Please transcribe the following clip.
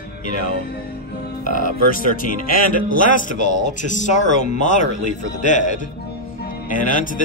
You know, verse 13, and last of all, to sorrow moderately for the dead, and unto